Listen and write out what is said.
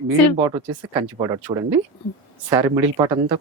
Medium border వచ్చేసి Kanchi border చూడండి. Sari middle part అంతా.